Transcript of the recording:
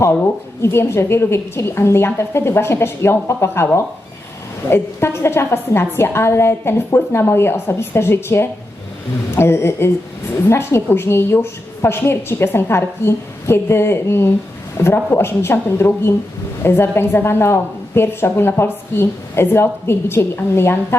Polu i wiem, że wielu wielbicieli Anny Jantar wtedy właśnie też ją pokochało. Tak się zaczęła fascynacja, ale ten wpływ na moje osobiste życie znacznie później, już po śmierci piosenkarki, kiedy w roku 82 zorganizowano pierwszy ogólnopolski zlot wielbicieli Anny Jantar.